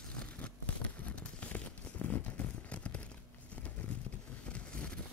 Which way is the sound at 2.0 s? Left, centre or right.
Left.